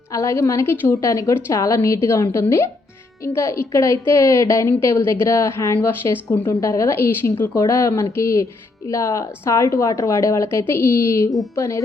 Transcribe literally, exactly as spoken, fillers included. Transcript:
అలాగే మనకి చూడటానికి కూడా చాలా నీట్గా ఉంటుంది. ఇంకా ఇక్కడైతే డైనింగ్ టేబుల్ దగ్గర హ్యాండ్ వాష్ చేసుకుంటుంటారు కదా, ఈ షింకులు కూడా మనకి ఇలా సాల్ట్ వాటర్ వాడే వాళ్ళకైతే ఈ ఉప్పు అనేది.